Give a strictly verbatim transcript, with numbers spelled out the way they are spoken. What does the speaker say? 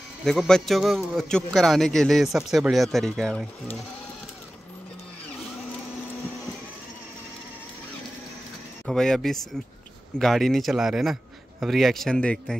देखो बच्चों को चुप कराने के लिए सबसे बढ़िया तरीका है भाई। देखो भाई अभी गाड़ी नहीं चला रहे ना, अब रिएक्शन देखते हैं।